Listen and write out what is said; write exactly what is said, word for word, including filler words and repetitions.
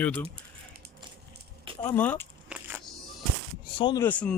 Ama sonrasında.